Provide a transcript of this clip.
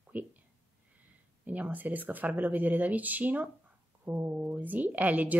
Qui, vediamo se riesco a farvelo vedere da vicino, così, è leggermente.